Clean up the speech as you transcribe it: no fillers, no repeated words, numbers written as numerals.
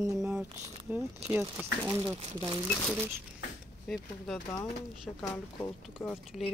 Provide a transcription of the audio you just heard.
Dinleme örtüsü fiyatı ise 14 lira 50 kuruş. Ve burada da jakarlı koltuk örtüleri.